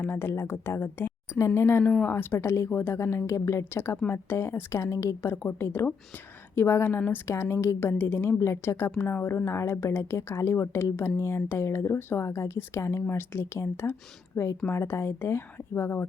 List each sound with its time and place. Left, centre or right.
0.0 s speech: left
1.8 s speech: centre
2.0 s a woman's voice: left